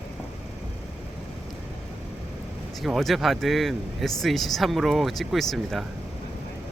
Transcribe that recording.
지금 어제 받은 S23으로 찍고 있습니다.